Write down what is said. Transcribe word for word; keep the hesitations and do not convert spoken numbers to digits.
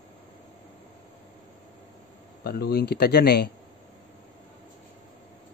Paluin kita dyan eh.